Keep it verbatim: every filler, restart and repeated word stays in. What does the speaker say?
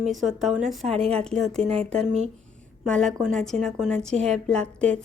मी स्वतःहूनच साडी घातली होती, नाहीतर मी मला कोणाची ना कोणाची हेल्प लागतेच.